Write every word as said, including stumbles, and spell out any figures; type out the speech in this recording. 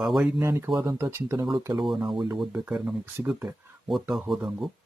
ಅವೈಜ್ಞಾನಿಕವಾದಂಥ ಚಿಂತನೆಗಳು ಕೆಲವು ನಾವು ಇಲ್ಲಿ ಓದ್ಬೇಕಾದ್ರೆ ನಮಗೆ ಸಿಗುತ್ತೆ ಓದ್ತಾ ಹೋದಂಗು.